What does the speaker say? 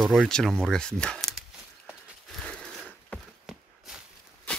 도로일지는 모르겠습니다.